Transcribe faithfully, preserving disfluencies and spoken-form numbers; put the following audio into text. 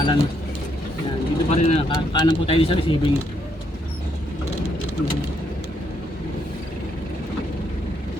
Kanan. Yan, dito pa rin na kanan po tayo sa receiving. Hmm.